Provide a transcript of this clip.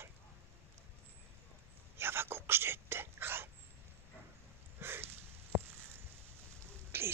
Ja, was guckst du dort? Komm.